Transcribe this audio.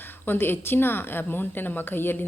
ಒಂದು ಹೆಚ್ಚಿನ ಅಮೌಂಟ್ನೇ ನಮ್ಮ ಕೈಯಲ್ಲಿ.